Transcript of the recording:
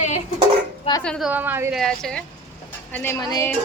વાસણ ધોવામાં આવી રહ્યા છે અને મને.